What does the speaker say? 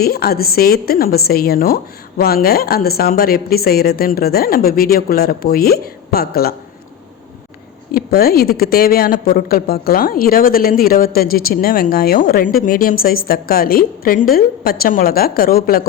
அது சேர்த்து நம்ம செய்யணும். வாங்க அந்த சாம்பார் எப்படி செய்கிறதுன்றதை நம்ம வீடியோக்குள்ளார போய் பார்க்கலாம். இப்போ இதுக்கு தேவையான பொருட்கள் பார்க்கலாம். 20லேருந்து 25 சின்ன வெங்காயம், 2 மீடியம் சைஸ் தக்காளி, 2 பச்சை மிளகா, கருவேப்பிலை.